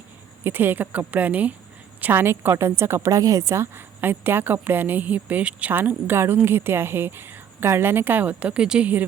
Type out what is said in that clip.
इथे एका कपड्याने छान एक कॉटनचा कपडा घ्यायचा आणि त्या कपड्याने ही पेस्ट छान गाळून घेते आहे. गाळल्याने काय होतं की जे हिरवे